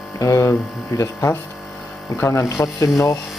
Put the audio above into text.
Wie das passt. Und kann dann trotzdem noch.